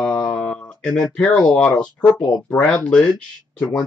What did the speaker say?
And then parallel autos, purple, Brad Lidge to